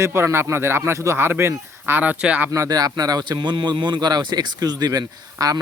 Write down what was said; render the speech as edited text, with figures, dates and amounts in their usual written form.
পড়ে না আপনাদের, আপনারা শুধু হারবেন আর হচ্ছে আপনারা হচ্ছে মন মন করা হচ্ছে এক্সকিউজ দিবেন। আর।